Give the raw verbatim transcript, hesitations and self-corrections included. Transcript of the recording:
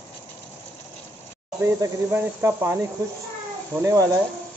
तो ये तकरीबन इसका पानी खुश्क होने वाला है।